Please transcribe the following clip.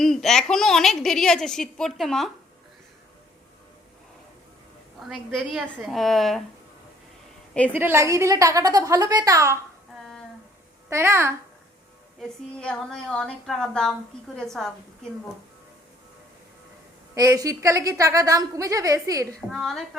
এখনো অনেক দেরি আছে শীত পড়তে মা। অনেক দেরি আছে। এসিটা লাগিয়ে দিলে টাকাটা তো ভালো পেতা, তাই না? এসি এখন অনেক টাকা দাম, কি করে সব কিনবো? এ শীতকালে কি টাকা দাম কমে যাবে এসির? না, অনেক।